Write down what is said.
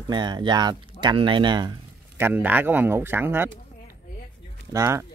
Nè, và cành này nè, cành đã có mầm ngủ sẵn hết. Đó.